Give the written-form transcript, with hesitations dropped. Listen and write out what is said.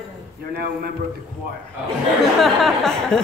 You're now a member of the choir.